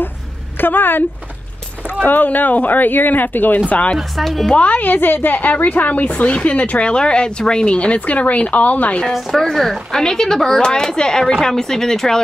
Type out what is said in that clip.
Come on. Oh no. All right, you're going to have to go inside. I'm excited. Why is it that every time we sleep in the trailer, it's raining and it's going to rain all night? Burger. I'm making the burger. Why is it every time we sleep in the trailer,